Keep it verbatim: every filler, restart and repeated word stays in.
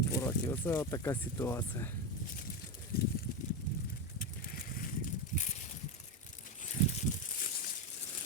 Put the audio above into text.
Апараті. Оце от така ситуація.